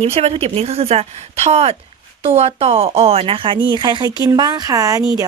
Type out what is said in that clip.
ไม่ใช่วัตถุดิบนี้ก็คือจะทอดตัวต่ออ่อนนะคะ นี่ใครเคยกินบ้างคะนี่เดี๋ยว